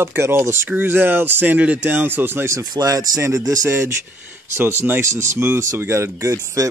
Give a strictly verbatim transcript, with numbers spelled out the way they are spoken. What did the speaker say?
Got all the screws out, sanded it down so it's nice and flat, sanded this edge so it's nice and smooth, so we got a good fit.